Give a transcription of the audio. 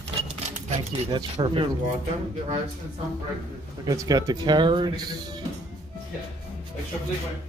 Thank you. That's perfect. You're welcome. The rice and some bread. It's got the carrots. Yeah. Extra flavor.